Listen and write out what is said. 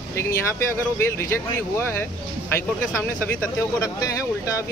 लेकिन यहाँ पे अगर वो बेल रिजेक्ट भी हुआ है, हाईकोर्ट के सामने सभी तथ्यों को रखते हैं, उल्टा अभी।